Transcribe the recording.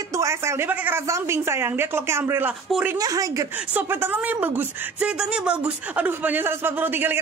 2XL, dia pakai karat samping sayang. Dia clocknya umbrella, puringnya high grade, sopetannya bagus, jahitannya bagus. Aduh, panjang 143.